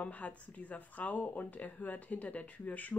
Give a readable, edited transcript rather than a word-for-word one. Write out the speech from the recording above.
Hat zu dieser Frau und er hört hinter der Tür.